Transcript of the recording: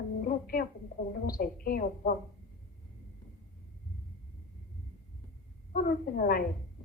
ลูกแก้วกลมๆแล้วก็ใส่แก้วพอ ว่ามันเป็นอะไร